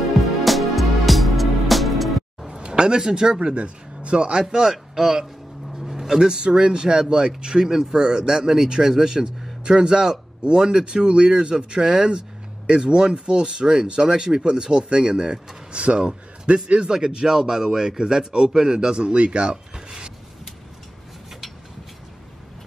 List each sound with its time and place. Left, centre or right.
0.2 s music: centre
2.5 s a sound: right
3.0 s speech: centre
3.3 s speech: right
15.7 s speech: right
16.9 s speech: centre
19.5 s rub: centre